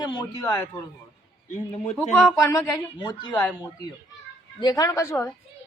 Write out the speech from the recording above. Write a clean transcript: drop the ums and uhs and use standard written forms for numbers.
મોતિયો આવ્યો થોડો થોડો. હું કહો કોનમાં કહેજો. મોતિયો આવ્યો, મોતિયો. દેખાણું કશું હવે?